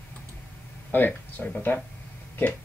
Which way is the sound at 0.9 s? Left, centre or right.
Left.